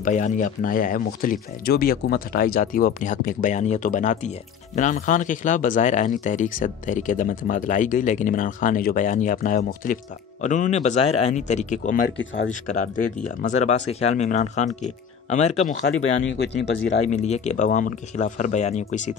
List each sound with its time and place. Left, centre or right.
0.0 s speech: left
13.4 s speech: left
15.8 s speech: left
17.1 s speech: left